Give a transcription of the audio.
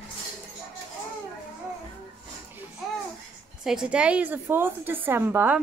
So today is the 4th of December.